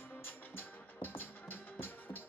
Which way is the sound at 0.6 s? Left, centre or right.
Left.